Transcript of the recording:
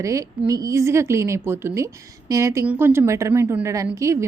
ఈజీగా క్లీన్ అయిపోతుంది. నేనైతే ఇంకొంచెం బెటర్మెంట్ ఉండడానికి.